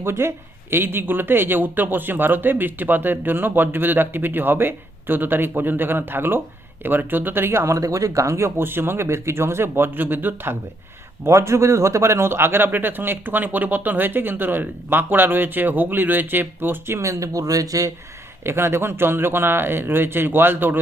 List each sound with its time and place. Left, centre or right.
0.0 s speech: right
7.6 s speech: right
11.3 s speech: right
17.0 s speech: right
18.4 s speech: right